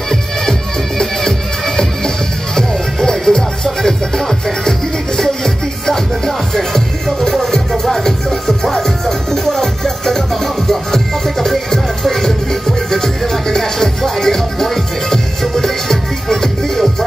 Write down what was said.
Oh boy, without substance or content, you need to slow your speed, stop the nonsense. These are the words of the rising sun, surprising some who thought I was just another humdrum. I'll take a page, paraphrase and rephrase it, treat it like a national flag and upraise it. So a nation of people can feel proud.